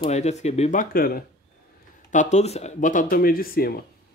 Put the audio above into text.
LED assim, é bem bacana. Tá todo botado também de cima.